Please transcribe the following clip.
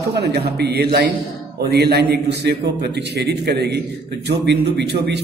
होगा ना, जहाँ पे ये लाइन और ये लाइन एक दूसरे को प्रतिच्छेदित करेगी, तो जो बिंदु बीचों बीच।